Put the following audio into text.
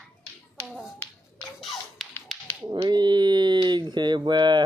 Wih, hebat.